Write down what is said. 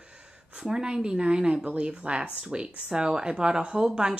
$4.99, I believe, last week. So I bought a whole bunch.